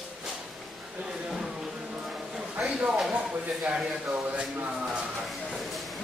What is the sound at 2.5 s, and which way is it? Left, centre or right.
Speech, centre.